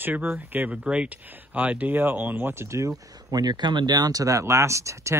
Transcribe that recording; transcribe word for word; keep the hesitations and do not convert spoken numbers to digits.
YouTuber gave a great idea on what to do when you're coming down to that last ten.